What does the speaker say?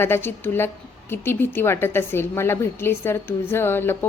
कदाचित तुला किती भीती वाटत असेल. मला भेटलीस तर तुझं.